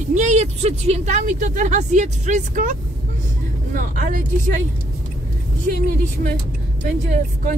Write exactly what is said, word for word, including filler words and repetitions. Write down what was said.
Nie jedz przed świętami, to teraz jedz wszystko. No, ale dzisiaj, dzisiaj mieliśmy, będzie w końcu.